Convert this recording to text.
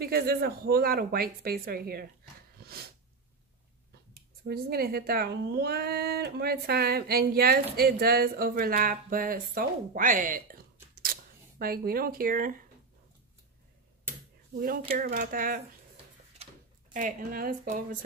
Because there's a whole lot of white space right here. So we're just gonna hit that one more time. And yes, it does overlap, but so what? Like, we don't care. We don't care about that. All right, and now let's go over to